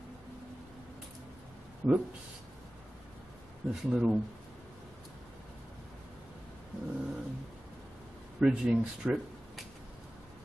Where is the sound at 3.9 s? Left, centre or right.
Centre.